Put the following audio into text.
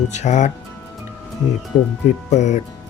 ชาร์จ นี่ปุ่มปิดเปิด